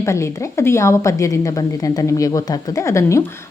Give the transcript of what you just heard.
ನೆನಪಲ್ಲಿದ್ದರೆ ಅದು ಯಾವ ಪದ್ಯದಿಂದ ಬಂದಿದೆ ಅಂತ ನಿಮಗೆ ಗೊತ್ತಾಗ್ತದೆ. ಅದನ್ನು ನೀವು.